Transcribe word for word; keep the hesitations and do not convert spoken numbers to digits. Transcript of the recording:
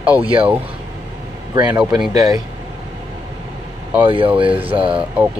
Oyo, grand opening day. Oyo is uh, Oklahoma.